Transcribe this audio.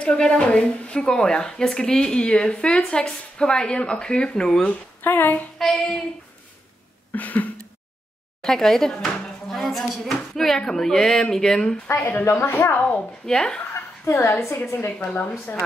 Go get away. Nu går jeg. Jeg skal lige i Føtex på vej hjem og købe noget. Hej hej. Hej. Hej Grete. Hej Natasha. Nu er jeg kommet hjem igen. Ej, er der lommer herovre? Ja. Det havde jeg aldrig set. Jeg tænkte, der ikke var lommer selv.